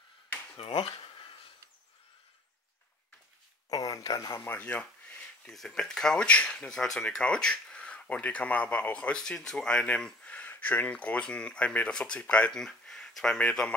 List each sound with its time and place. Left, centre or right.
3.7 s speech: left
4.4 s a sound: left
5.5 s speech: centre